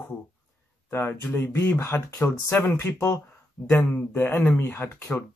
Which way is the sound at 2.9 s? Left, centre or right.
Left.